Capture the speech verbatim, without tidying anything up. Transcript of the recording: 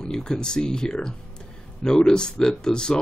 You can see here. Notice that the zone